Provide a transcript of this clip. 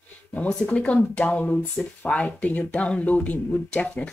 Now, once you click on download zip file, then your downloading will definitely